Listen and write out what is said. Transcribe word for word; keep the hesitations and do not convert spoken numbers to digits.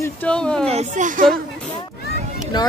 You dumbass. Vanessa.